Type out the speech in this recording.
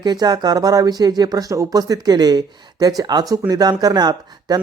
बँकेच्या कारभाराविषयी जे प्रश्न उपस्थित केले, त्याचे अचूक निदान करण्यात त्यांना.